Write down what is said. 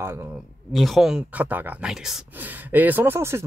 日本型がないです。その差を説